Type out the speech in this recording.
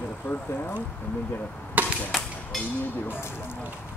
Get a first down and then get a first down. That's all you need to do.